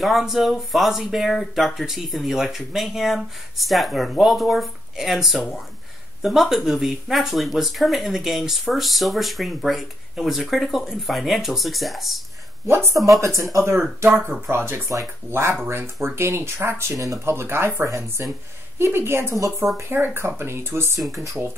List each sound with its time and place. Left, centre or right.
0.0 s speech: centre
13.0 s speech: right
15.5 s speech: right
17.2 s speech: right
17.8 s speech: right
18.8 s speech: right
21.1 s speech: right